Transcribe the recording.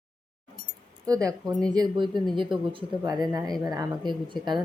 তো দেখো, নিজের বই তো নিজে তো গুছাতে পারে না, এবার আমাকে গুছিয়ে, কারণ।